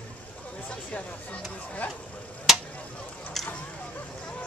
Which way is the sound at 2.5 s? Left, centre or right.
Centre.